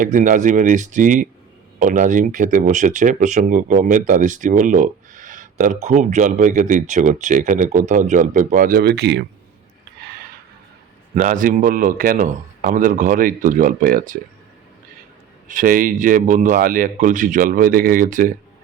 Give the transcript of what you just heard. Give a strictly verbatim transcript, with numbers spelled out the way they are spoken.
একদিন নাজিমের স্ত্রী ও নাজিম খেতে বসেছে। প্রসঙ্গক্রমে তার স্ত্রী বলল, তার খুব জলপাই খেতে ইচ্ছে করছে, এখানে কোথাও জলপাই পাওয়া যাবে কি? নাজিম বলল, কেন, আমাদের ঘরেই তো জলপাই আছে। সেই যে বন্ধু আলী এক কলসি জলপাই রেখে গেছে।